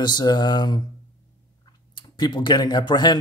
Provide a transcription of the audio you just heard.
Is people getting apprehended.